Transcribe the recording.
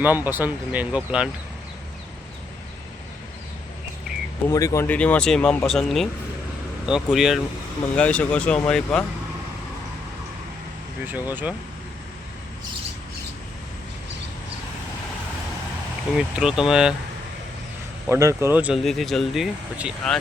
ઇમામ પસંદ mango plant બહુ મોટી ક્વોન્ટિટીમાં છે ઇમામ પસંદની. તમે કુરિયર મંગાવી શકો છો અમારી પાસે, જોઈ શકો છો. તો મિત્રો, તમે ઓર્ડર કરો જલ્દીથી જલ્દી. પછી આ.